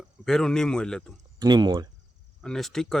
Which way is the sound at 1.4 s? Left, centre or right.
Right.